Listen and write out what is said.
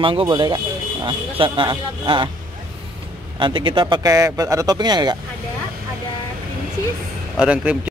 Mango boleh, Kak? Nanti kita pakai, ada toppingnya nggak, Kak? Ada cream cheese. Ada cream cheese.